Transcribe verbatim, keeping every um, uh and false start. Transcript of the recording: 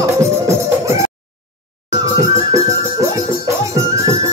(no speech)